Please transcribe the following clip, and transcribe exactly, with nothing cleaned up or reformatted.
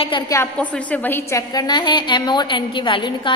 करके आपको फिर से वही चेक करना है, एम और एन की वैल्यू निकाल।